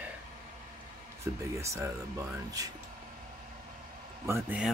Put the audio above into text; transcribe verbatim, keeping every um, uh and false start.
It's the biggest out of the bunch. But they have